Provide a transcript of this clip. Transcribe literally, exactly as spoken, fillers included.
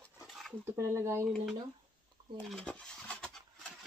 Ito pala lagay nila, no? Yan.